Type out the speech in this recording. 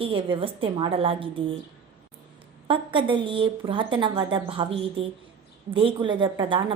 ವ್ಯವಸ್ಥೆ ಮಾಡಲಾಗಿದೆ. ಪಕ್ಕದಲ್ಲಿಯೇ ಪುರಾತನವಾದ ಬಾವಿ ಇದೆ. ದೇಗುಲದ ಪ್ರಧಾನ.